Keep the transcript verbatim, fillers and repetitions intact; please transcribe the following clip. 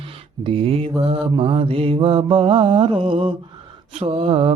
ದೇವ ಮಾದೇವ ಬಾರೋ ಸ್ವಾಮಿ.